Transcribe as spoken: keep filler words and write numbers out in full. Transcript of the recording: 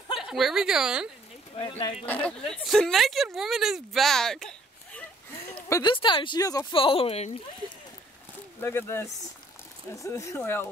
Where are we going? Wait, like, let's The naked woman is back. But this time she has a following. Look at this. This is where.